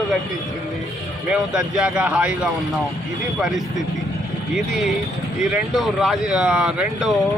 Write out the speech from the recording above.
కట్టించింది. మేము దర్జాగా హాయిగా ఉన్నాం. ఇది పరిస్థితి. ఇది ఈ రెండు.